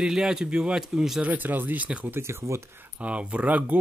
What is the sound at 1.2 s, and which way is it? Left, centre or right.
Speech, right.